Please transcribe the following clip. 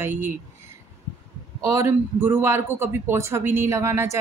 चाहिए। और गुरुवार को कभी पोछा भी नहीं लगाना चाहिए।